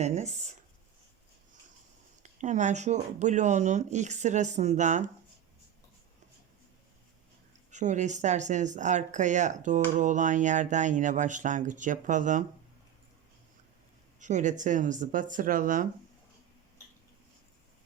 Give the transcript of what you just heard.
Hemen şu bloğunun ilk sırasından şöyle isterseniz arkaya doğru olan yerden yine başlangıç yapalım. Şöyle tığımızı batıralım.